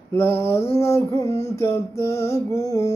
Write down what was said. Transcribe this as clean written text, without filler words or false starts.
لعلكم تتقون.